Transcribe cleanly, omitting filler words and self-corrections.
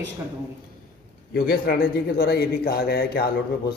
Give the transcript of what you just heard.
कर दूंगी। योगेश राणे जी के द्वारा ये भी कहा गया है कि आलोट में बहुत।